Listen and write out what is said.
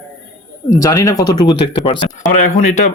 জানি না কতটুকু দেখতে পারছেন। আমরা এখন এটা